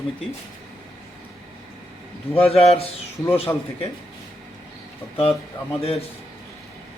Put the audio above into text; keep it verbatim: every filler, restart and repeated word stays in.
সমিতি দু হাজার ষোলো সাল থেকে, অর্থাৎ আমাদের।